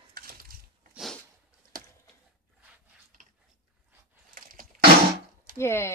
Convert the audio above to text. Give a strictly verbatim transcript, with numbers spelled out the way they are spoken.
Yay.